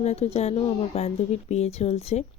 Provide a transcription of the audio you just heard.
তোমরা তো জানো আমার বান্ধবীর বিয়ে চলছে।